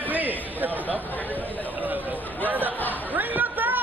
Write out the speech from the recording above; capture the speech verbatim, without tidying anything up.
Ring the bell!